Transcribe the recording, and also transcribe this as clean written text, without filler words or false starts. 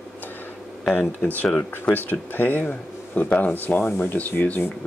And instead of twisted pair for the balance line, we're just using